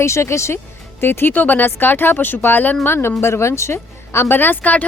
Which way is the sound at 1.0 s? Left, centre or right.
Left.